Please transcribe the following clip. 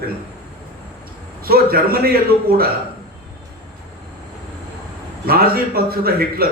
So ಜರ್ಮನಿಯಲ್ಲೂ ಕೂಡ Nazi ಪಕ್ಷದ Hitler.